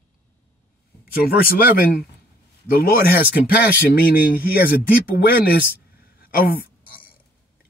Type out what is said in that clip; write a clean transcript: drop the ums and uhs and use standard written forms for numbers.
So in verse 11, the Lord has compassion, meaning he has a deep awareness of